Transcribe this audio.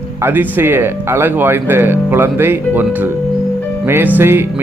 அதிசய அழகு வாய்ந்த குழந்தை ஒன்று. மேசை.